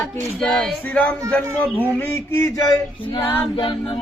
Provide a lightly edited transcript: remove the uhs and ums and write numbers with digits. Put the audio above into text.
শ্রীরাম জন্মভূমি কি জয়।